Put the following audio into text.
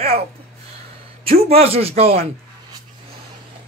Help. Two buzzers going.